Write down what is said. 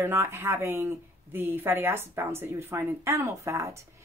They're not having the fatty acid balance that you would find in animal fat.